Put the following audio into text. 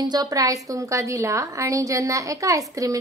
प्रायस तुमकां दिला आनी जेन्ना एका आयस्क्रिमी.